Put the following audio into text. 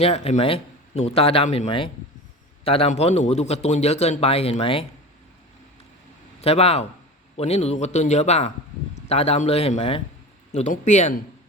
เนี่ยเห็นไหมหนูตาดำเห็นไหม ตาดำเพราะหนูดูการ์ตูนเยอะเกินไปเห็นไหม ใช่เปล่าวันนี้หนูดูการ์ตูนเยอะป่ะตาดำเลยเห็นไหมหนูต้องเปลี่ยน